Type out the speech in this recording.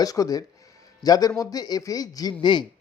বয়স্কদের যাদের মধ্যে এফএইচ জিন নেই।